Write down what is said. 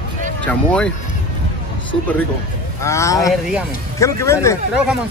Chamoy, súper rico. Ah, a ver, dígame. ¿Qué es lo que vende? Traigo jamón.